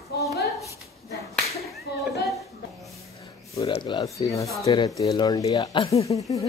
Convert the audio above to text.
पूरा क्लास ही हंसते रहती है लौंडिया।